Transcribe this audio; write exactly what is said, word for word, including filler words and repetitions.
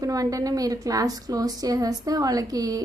వెంటనే మీరు class close చేసేస్తే వాళ్ళకి.